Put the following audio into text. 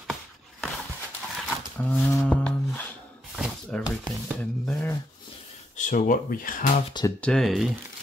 And that's everything in there. So what we have today